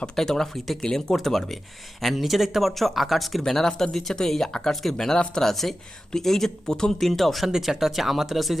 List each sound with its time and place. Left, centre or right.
0.2 s speech: centre
0.8 s speech: centre
1.2 s speech: centre
7.0 s speech: centre
7.4 s speech: centre